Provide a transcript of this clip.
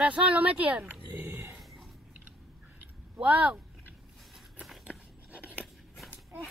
Corazón lo metieron. Sí. Wow.